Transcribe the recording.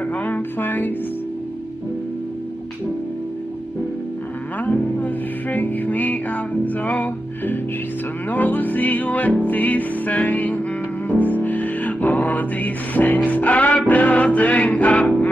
Own place. My mom would freak me out though. She's so nosy with these things. All these things are building up.